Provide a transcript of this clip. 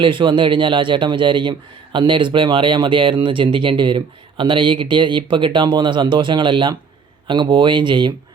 Issue വന്നു കഴിഞ്ഞാൽ ആ ചേട്ടൻ വിചാരിക്കും അന്നേ ഡിസ്പ്ലേ മാറിയാൽ മതിയായിരുന്നു എന്ന് ചിന്തിക്കേണ്ടി വരും. അന്നേരം ഈ ഇപ്പോൾ കിട്ടാൻ പോകുന്ന സന്തോഷങ്ങളെല്ലാം അങ്ങ് പോവുകയും ചെയ്യും.